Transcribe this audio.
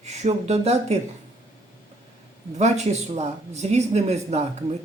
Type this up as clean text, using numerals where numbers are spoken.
Щоб додати два числа з різними знаками,